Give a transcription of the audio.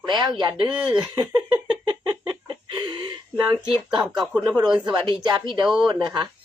แล้วอย่าดื้อ น้องจิ๊บกับคุณนพดลสวัสดีจ้าพี่โดนนะคะ